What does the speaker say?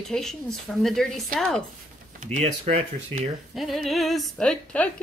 Salutations from the Dirty South. DS Scratchers here. And it is spectacular.